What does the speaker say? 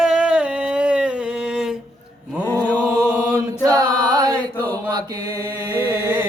মন চায় তোমাকে।